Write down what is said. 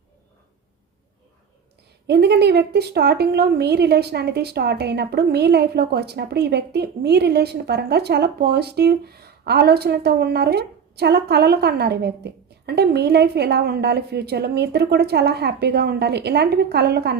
ఎందుకంటే ఈ వ్యక్తి స్టార్టింగ్లో మీ రిలేషన్ అనేది స్టార్ట్ అయినప్పుడు, మీ లైఫ్లోకి వచ్చినప్పుడు ఈ వ్యక్తి మీ రిలేషన్ పరంగా చాలా పాజిటివ్ ఆలోచనలతో ఉన్నారు, చాలా కలలు కన్నారు ఈ వ్యక్తి. అంటే మీ లైఫ్ ఎలా ఉండాలి ఫ్యూచర్లో, మీ ఇద్దరు కూడా చాలా హ్యాపీగా ఉండాలి, ఇలాంటివి కలలు కన్నారు.